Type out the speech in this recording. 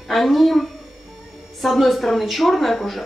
Они, с одной стороны, черная кожа,